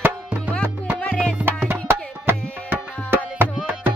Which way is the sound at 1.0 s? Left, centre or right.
Centre.